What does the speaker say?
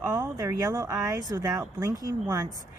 All their yellow eyes without blinking once.